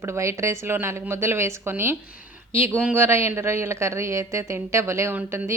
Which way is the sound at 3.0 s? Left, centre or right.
Right.